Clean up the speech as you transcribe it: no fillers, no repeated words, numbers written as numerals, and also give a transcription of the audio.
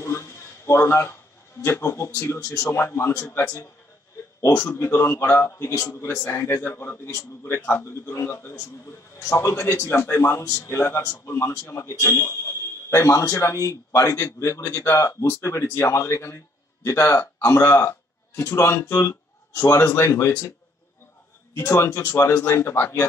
করোনার যে প্রকোপ ছিল সে সময় মানুষের কাছে ওষুধ বিতরণ করা থেকে শুরু করে স্যানিটাইজার করা থেকে শুরু করে খাদ্য বিতরণ করা থেকে শুরু করে সকল কাজে ছিলাম। তাই মানুষ, এলাকার সকল মানুষই আমাকে চেনে। তাই মানুষের আমি বাড়িতে ঘুরে ঘুরে যেটা বুঝতে পেরেছি, আমাদের এখানে যেটা আমরা কিছুটা অঞ্চল সোয়ারেজ লাইন হয়েছে, কিছু অঞ্চল সোয়ারেজ লাইনটা বাকি আছে।